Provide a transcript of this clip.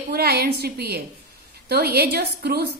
पूरा iron strip ही है। तो ये जो स्क्रू।